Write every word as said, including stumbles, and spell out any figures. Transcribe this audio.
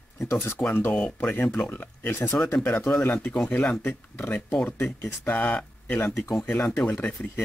Entonces, cuando, por ejemplo, el sensor de temperatura del anticongelante reporte que está el anticongelante o el refrigerante